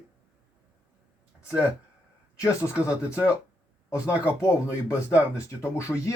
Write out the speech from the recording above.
Це, чесно сказати, це ознака повної бездарності, тому що є.